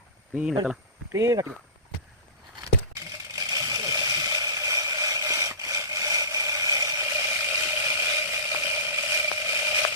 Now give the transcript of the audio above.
Clean ಕಟ್ಟಲ್ಲ. Clean cutting.